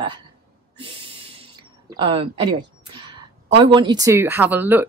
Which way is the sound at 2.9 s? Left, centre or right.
Centre.